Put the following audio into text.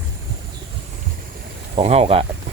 ของเฮากะ